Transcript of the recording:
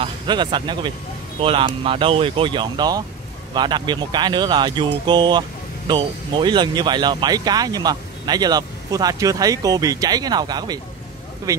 Rất là sạch nha quý vị. Cô làm đâu thì cô dọn đó. Và đặc biệt một cái nữa là dù cô đổ mỗi lần như vậy là 7 cái, nhưng mà nãy giờ là Phú Tha chưa thấy cô bị cháy cái nào cả quý vị. Quý vị.